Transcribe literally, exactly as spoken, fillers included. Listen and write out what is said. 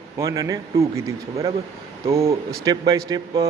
One અને two કીધું છે, બરાબર? તો step by step.